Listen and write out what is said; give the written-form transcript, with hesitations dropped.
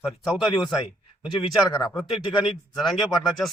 Sorry, चौथा दिवस आहे. म्हणजे विचार करा, प्रत्येक ठिकाणी जरांगे पाटलाच्या.